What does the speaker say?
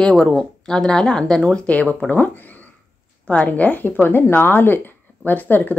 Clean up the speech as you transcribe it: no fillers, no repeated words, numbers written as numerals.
வருவோம். அதனால் அந்த நூல் தேவைப்படும். பாருங்கள், இப்போ வந்து 4 வருஷம் இருக்குது.